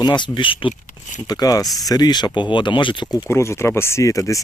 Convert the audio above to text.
У нас більш тут така сиріша погода, може, цю кукурудзу треба сіяти десь.